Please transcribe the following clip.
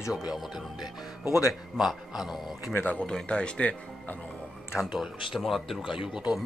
丈夫や思ってるんで、ここで、まあ、決めたことに対してちゃんとしてもらってるかいうことを。